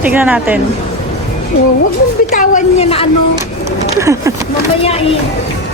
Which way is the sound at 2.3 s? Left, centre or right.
Left.